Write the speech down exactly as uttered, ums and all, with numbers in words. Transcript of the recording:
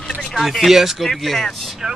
And the fiasco begins.